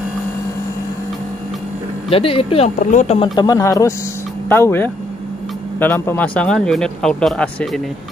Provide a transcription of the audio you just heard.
Jadi itu yang perlu teman-teman harus tahu ya dalam pemasangan unit outdoor AC ini.